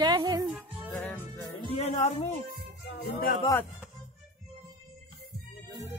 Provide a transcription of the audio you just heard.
Jai Hind. Indian army जिंदाबाद।